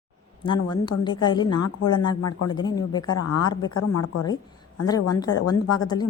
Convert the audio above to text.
ನಾನು ಒಂದು ತೊಂಡೆಕಾಯಲ್ಲಿ 4 ಹೋಳನ್ನಾಗಿ ಮಾಡ್ಕೊಂಡಿದ್ದೀನಿ. ನೀವು ಬೇಕಾದ್ರೆ 6 ಬೇಕಾದ್ರೂ ಮಾಡ್ಕೊರಿ. ಅಂದರೆ ಒಂದು ಭಾಗದಲ್ಲಿ.